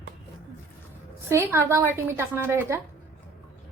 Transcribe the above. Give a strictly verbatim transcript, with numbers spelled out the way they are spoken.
Same अर्धा वाटी मी टाकणार आहे ह्याच्यात.